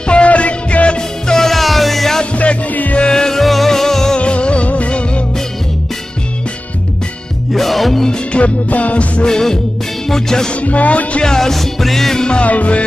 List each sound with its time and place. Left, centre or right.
0.0 s music: left; by 2.1 s centre
2.3 s music: left
3.0 s music: centre
4.2 s music: left
7.5 s music: centre
8.3 s music: left
9.2 s music: centre
10.5 s music: left
11.2 s music: centre
12.4 s music: left